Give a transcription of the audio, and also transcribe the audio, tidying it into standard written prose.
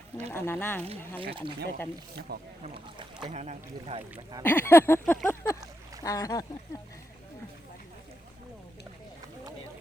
อันนั้นน่ะหันอันนั้นใส่กัน ยับออกยับออกไปหานางยืนถ่ายไปหา อ่า